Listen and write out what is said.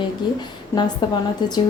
গিয়ে নাস্তা বানাতে। যেহেতু।